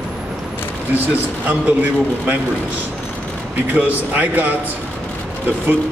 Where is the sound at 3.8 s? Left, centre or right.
Right.